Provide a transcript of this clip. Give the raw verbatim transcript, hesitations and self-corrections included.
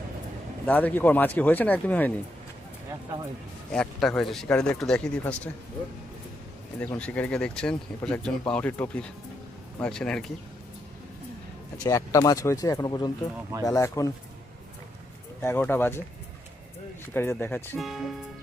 দাদাদের কি কর, মাছ কি হয়েছে না একদমই হয়নি? একটা হয়েছে। শিকারীদের একটু দেখিয়ে দিই ফার্স্টে। এই দেখুন শিকারীকে দেখছেন, এরপর একজন পাউটির টপি মারছেন আর কি। আচ্ছা, একটা মাছ হয়েছে এখনো পর্যন্ত। বেলা এখন এগারোটা বাজে। শিকারীদের দেখাচ্ছি।